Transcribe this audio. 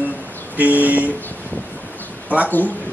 Di pelaku.